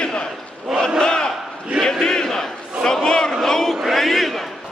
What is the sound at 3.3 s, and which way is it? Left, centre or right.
Crowd, centre.